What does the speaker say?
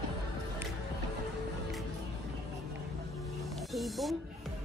Table.